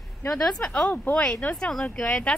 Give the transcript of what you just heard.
No, those were, oh boy, those don't look good. That's